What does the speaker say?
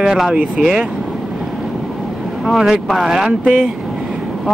Ver la bici, ¿eh? Vamos a ir para adelante.